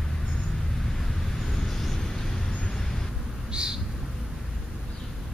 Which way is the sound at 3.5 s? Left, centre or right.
Right.